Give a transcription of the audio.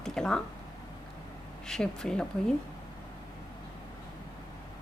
மாற்றிக்கலாம். ஷேப் ஃபில்லில் போய்.